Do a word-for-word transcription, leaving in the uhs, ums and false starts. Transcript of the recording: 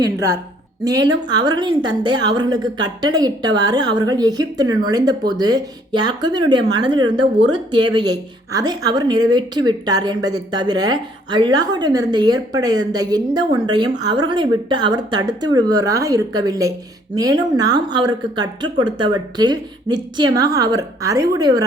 என்றார். மேலும் அவர்களின் தந்தை அவர்களுக்கு கட்டளையிட்டவாறு அவர்கள் எகிப்தில் நுழைந்தபோது யாக்கூபினுடைய மனதில் இருந்த ஒரு தேவையை அதை அவர் நிறைவேற்றிவிட்டார் என்பதைத் தவிர அல்லாஹ்விடமிருந்து ஏற்பட இருந்த எந்த ஒன்றையும் அவர்களை விட்டு அவர் தடுத்து விடுபவராக இருக்கவில்லை. மேலும் நாம் அவருக்கு கற்றுக் கொடுத்தவற்றில் நிச்சயமாக அவர் அறிவுடையவராக.